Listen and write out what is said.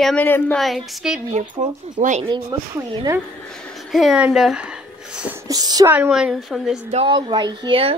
I'm in my escape vehicle, Lightning McQueen, and trying to run from this dog right here.